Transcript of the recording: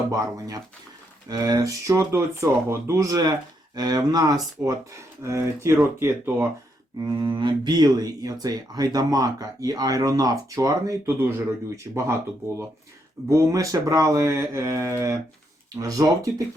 Забарвлення. Щодо цього, дуже в нас от ті роки то білий, і оцей гайдамака і аеронавт чорний, то дуже родючі, багато було. Бо ми ще брали жовті такі.